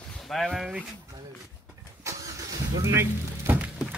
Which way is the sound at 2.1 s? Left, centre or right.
Right.